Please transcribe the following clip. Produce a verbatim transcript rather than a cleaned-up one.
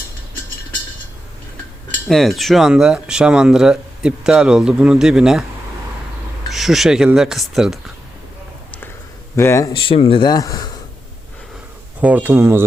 Evet, şu anda şamandıra iptal oldu. Bunu dibine şu şekilde kıstırdık. Ve şimdi de hortumumuzu